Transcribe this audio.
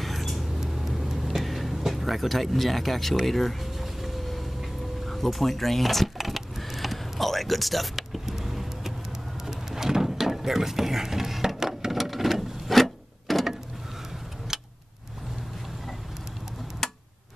Reico Titan jack actuator, low point drains, all that good stuff. Bear with me here.